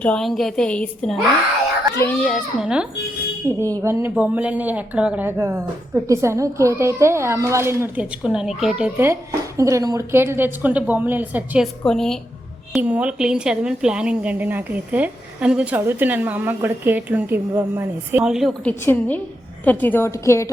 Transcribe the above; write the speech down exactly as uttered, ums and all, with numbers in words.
Drawing అయితే వేయిస్తున్నాను, clean చేస్తున్నాను. ఇది ఇవన్నీ బొమ్మలన్నీ ఎక్కడొక్కడ పెట్టేశాను. కేట్ అయితే అమ్మ వాళ్ళ నుండి తెచ్చుకున్నాను. ఈ కేట్ అయితే ఇంక రెండు మూడు కేట్లు తెచ్చుకుంటే బొమ్మలు సెట్ చేసుకొని ఈ మూల క్లీన్ చేద్దామని ప్లానింగ్ అండి నాకైతే. అందుగురించి అడుగుతున్నాను మా అమ్మకి కూడా కేట్లు ఉంటే ఇవ్వమ్మ అనేసి. ఆల్రెడీ ఒకటి ఇచ్చింది, తర్వాత ఇది ఒకటి కేట్.